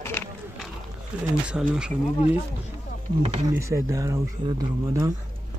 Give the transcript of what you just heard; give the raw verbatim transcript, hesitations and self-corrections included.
Ин салонша мебинед, муҳим нест, дар ҳавшада даромадан.